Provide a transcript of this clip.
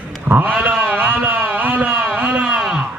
आला आला आला आला.